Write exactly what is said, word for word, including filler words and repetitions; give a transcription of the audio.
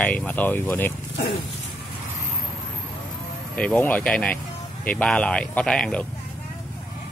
Cây mà tôi vừa nêu. Thì bốn loại cây này thì ba loại có trái ăn được.